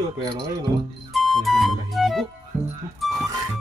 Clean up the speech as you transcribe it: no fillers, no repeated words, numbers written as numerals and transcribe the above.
Pero ngayon, oh, wala nang balahibo.